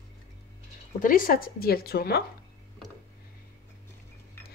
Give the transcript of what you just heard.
ودريسات ديال الثومه.